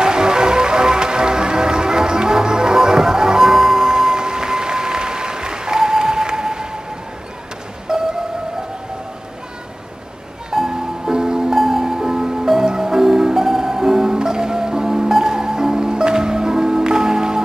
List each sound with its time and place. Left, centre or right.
0.0 s music: right
7.9 s music: right
10.5 s music: centre
11.5 s music: centre